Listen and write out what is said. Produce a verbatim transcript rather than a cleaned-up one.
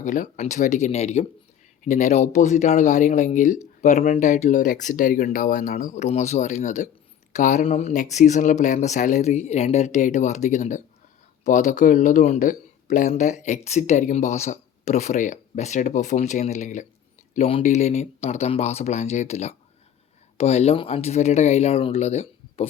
അൻസു ഫാറ്റിക്ക് തന്നെയായിരിക്കും. ഇനി നേരെ ഓപ്പോസിറ്റാണ് കാര്യങ്ങളെങ്കിൽ പെർമനന്റ് ആയിട്ടുള്ള ഒരു എക്സിറ്റ് ആയിരിക്കും ഉണ്ടാവുക എന്നാണ് റൂമേഴ്സ് പറയുന്നത്. കാരണം നെക്സ്റ്റ് സീസണിലെ പ്ലെയറിന്റെ സാലറി രണ്ടിരട്ടിയായിട്ട് വർദ്ധിക്കുന്നുണ്ട്. അപ്പോൾ അതൊക്കെ ഉള്ളതുകൊണ്ട് പ്ലെയറിന്റെ എക്സിറ്റ് ആയിരിക്കും ബാഴ്സ പ്രിഫർ ചെയ്യുക. ബെസ്റ്റായിട്ട് പെർഫോം ചെയ്യുന്നില്ലെങ്കിൽ ലോൺ ഡീലിനി നടത്താൻ ബാഴ്സ പ്ലാൻ ചെയ്യത്തില്ല. അപ്പോൾ എല്ലാം അൻസു ഫാറ്റിയുടെ കയ്യിലാണ് ഉള്ളത്. അപ്പോൾ.